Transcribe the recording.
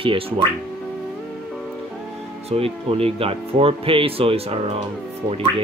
PS1. So it only got 4 pays, so it's around 40 days.